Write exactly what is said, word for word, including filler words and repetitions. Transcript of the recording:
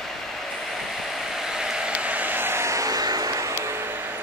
(no speech)